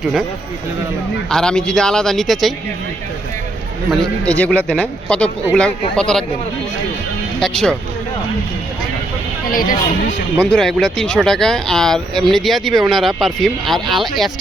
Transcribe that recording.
একটু না। আর আমি যদি আলাদা নিতে চাই, মানে এই যেগুলাতে না, কত ওগুলা কত রাখবেন? 100। তাহলে এটা বন্ধুরা, এগুলা 300 টাকা। আর এমনি দিয়া দিবে ওনারা পারফিউম। আর।